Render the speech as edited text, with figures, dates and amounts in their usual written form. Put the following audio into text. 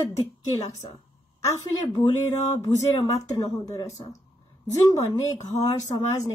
दिक्कै लाग्छ। आफूले बोलेर बुझेर मात्र नहुँदो रहेछ। जुन भन्ने घर समाज।